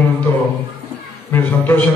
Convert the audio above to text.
మీరు సంతోషంగా.